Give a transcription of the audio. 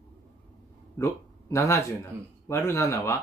70なの。割る7は。